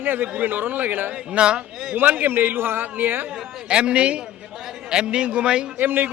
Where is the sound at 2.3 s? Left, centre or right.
Right.